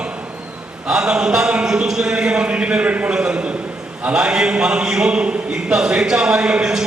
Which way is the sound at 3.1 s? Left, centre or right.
Centre.